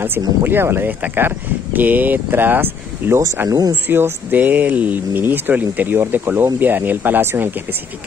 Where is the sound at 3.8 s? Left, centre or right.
Right.